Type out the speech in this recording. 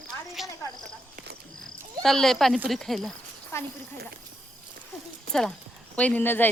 चाललंय पाणीपुरी खायला. पाणीपुरी खायला. चला, वहिनींना जायचं.